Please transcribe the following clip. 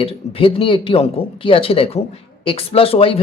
ভেদ নিয়ে একটি অঙ্ক কি আছে দেখো, x plus Y.